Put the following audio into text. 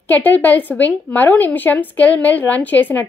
Kettle bell swing, మరో నిమిషం skill mill run చేసినట్టు.